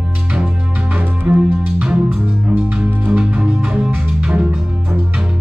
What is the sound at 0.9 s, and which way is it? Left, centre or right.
Music, right.